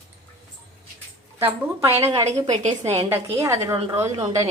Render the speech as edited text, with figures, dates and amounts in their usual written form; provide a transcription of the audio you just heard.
Tub పైన కడిగి పెట్టేసిన ఎండకి, అది 2 రోజులు ఉండని.